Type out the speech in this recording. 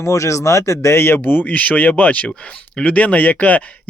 Може знати, де я був і що я бачив. Людина, яка